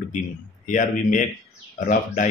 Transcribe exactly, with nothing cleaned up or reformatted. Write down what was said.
Beam. Here we make rough die.